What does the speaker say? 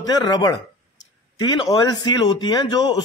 होते हैं रबड़, 3 ऑयल सील होती हैं जो।